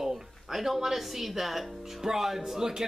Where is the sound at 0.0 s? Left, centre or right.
Centre.